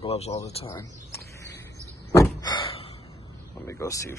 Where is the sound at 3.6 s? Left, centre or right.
Centre.